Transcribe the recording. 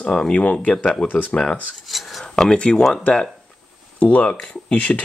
You won't get that with this mask. If you want that look, you should